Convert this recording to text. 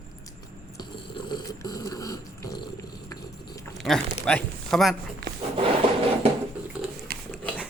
อ่ะไปเข้าบ้าน